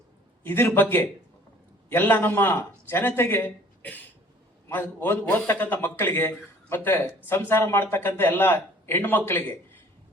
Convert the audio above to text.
ಇದ್ರ ಬಗ್ಗೆ ಎಲ್ಲ ನಮ್ಮ ಜನತೆಗೆ, ಓದ್ತಕ್ಕಂಥ ಮಕ್ಕಳಿಗೆ ಮತ್ತೆ ಸಂಸಾರ ಮಾಡ್ತಕ್ಕಂಥ ಎಲ್ಲ ಹೆಣ್ಣು ಮಕ್ಕಳಿಗೆ.